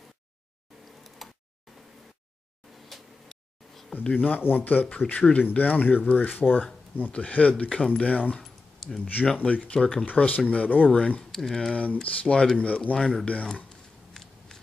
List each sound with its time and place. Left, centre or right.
1.2 s a sound: centre
2.9 s a sound: centre
4.1 s speech: left
4.8 s speech: left
7.0 s speech: left
8.4 s keys jangling: centre
9.0 s speech: left
9.8 s speech: centre
10.0 s speech: left
10.9 s speech: left
11.3 s speech: centre
11.7 s speech: left
12.9 s speech: centre
14.1 s scissors: centre